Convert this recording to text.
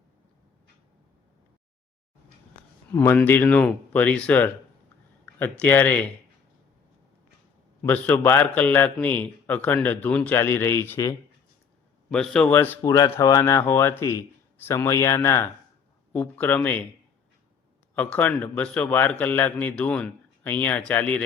મંદિરનું પરિસર અત્યારે 212 કલાકની અખંડ ધૂન ચાલી રહી છે. 200 વર્ષ પૂરા થવાના હોવાથી સમૈયાના ઉપક્રમે અખંડ 212 કલાકની ધૂન અહીંયા ચાલી રહી.